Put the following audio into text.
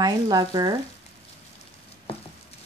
My Lover.